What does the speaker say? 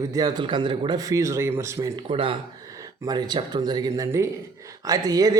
విద్యార్థులకు అందరికీ కూడా ఫీజు రీయింబర్స్మెంట్ కూడా మరి చెప్పడం జరిగిందండి. అయితే ఏది.